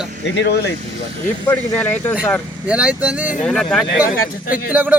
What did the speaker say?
ఎన్ని రోజులు అవుతుంది? ఇప్పటికి నెల అవుతుంది సార్. నెల అవుతుంది. నెల దాటి. పిత్తులో కూడా.